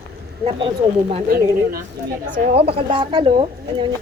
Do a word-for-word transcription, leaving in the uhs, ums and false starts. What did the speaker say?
Napansumo man. Ano? So, oh, bakal-bakal oh. Ano.